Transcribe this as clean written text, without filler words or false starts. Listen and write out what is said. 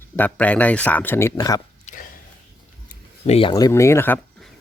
ดัดแปลงได้ 3 ชนิดนะครับ นี่อย่างเล่มนี้นะครับ